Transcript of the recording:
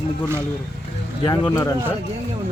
ముగ్గురు నలుగురు గ్యాంగ్ ఉన్నారంట.